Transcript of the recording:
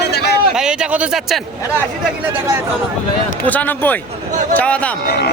ভাই এটা কত চাচ্ছেন? 95 চাওয়া দাম।